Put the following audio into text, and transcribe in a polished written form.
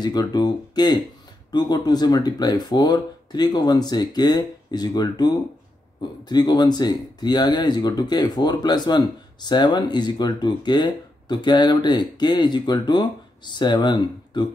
Equal to k, 2 को 2 से multiply 4, 3 को 1 से k is equal to 3 को 1 से 3 आ गया is equal to k, 4 plus 1 7 is equal to k। तो क्या आएगा बेटे, k is equal to 7। तो।